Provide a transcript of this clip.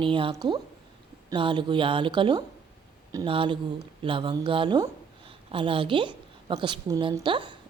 ఆకు, 4 యాలకులు, 4 లవంగాలు, అలాగే ఒక స్పూన్ అంతా.